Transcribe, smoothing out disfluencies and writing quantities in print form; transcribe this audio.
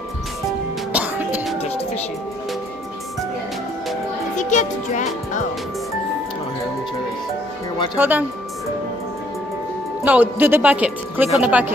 Touch the fishy. I think you have to drag. Oh. Oh, here, let me try this. Here, watch out. Hold on. No, do the bucket. Click on the bucket.